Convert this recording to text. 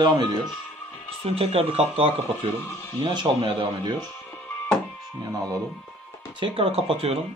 Devam ediyor. Üstünü tekrar bir kat daha kapatıyorum. Yine çalmaya devam ediyor. Şunu yana alalım. Tekrar kapatıyorum.